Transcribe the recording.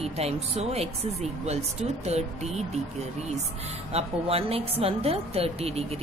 Times. So x is equals to 30 degrees. அப்போ 1x வந்து 30 degree.